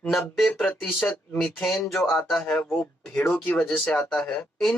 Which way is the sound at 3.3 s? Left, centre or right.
Centre.